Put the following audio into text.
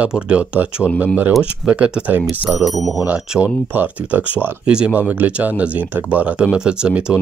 ቦርድ ያወጣቸውን መመሪያዎች በቀጥታ የሚጻረሩ መሆናቸውን ፓርቲው ጠቅሷል። የኢዜማ መግለጫ እነዚህን ተግባራት በመፈጸም።